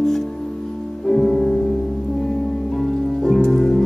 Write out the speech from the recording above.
(no speech)